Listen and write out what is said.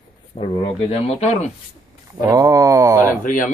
Para el bloque del motor. Oh. Para el enfriamiento.